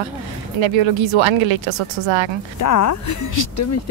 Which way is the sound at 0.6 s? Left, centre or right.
Right.